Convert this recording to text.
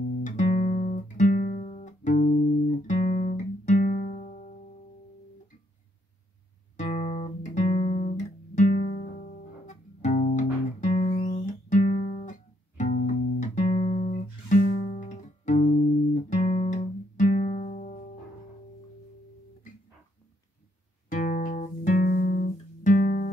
(no speech)